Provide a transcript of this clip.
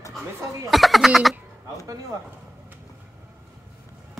Miss हो गया? जी। Out तो नहीं हुआ?